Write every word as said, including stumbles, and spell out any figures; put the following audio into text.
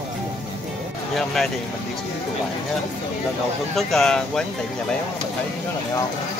Như hôm nay thì mình đi xuống chùa Bạn ha, lần đầu thưởng thức uh, quán tiệm nhà béo mình thấy rất là ngon.